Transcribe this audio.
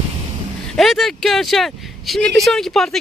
Evet arkadaşlar. Şimdi bir sonraki parta.